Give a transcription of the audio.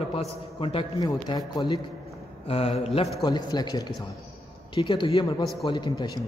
पास contact में होता है colic, left colic flexure के साथ, ठीक है। तो ये हमारे पास कॉलिक इंप्रेशन।